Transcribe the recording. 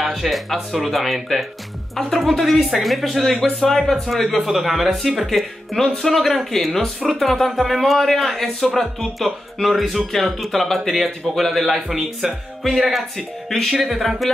Piace assolutamente. Altro punto di vista che mi è piaciuto di questo iPad sono le due fotocamere, sì, perché non sono granché, non sfruttano tanta memoria e soprattutto non risucchiano tutta la batteria tipo quella dell'iPhone X. Quindi ragazzi, riuscirete tranquillamente